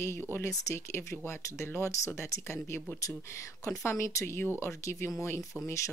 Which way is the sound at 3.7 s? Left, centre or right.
Left.